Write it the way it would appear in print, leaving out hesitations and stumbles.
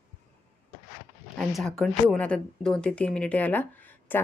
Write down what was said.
आणि झाकण ठेवून आता 2 ते 3 मिनिटं याला.